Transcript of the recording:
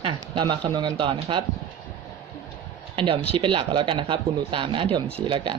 อ่ะ เรามาคำนวณกันต่อนะครับ อันเดี๋ยวผมชี้เป็นหลักแล้วกันนะครับ คุณดูตามนะเดี๋ยวผมชี้แล้วกัน